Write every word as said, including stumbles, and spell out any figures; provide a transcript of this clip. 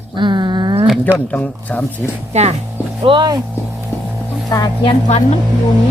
อืม ขันย่นต้องสามสิบ จ้ะโอ้ย ตาเขียนฝันมันอยู่นี้